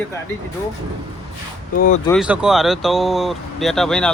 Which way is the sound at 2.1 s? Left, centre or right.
Centre.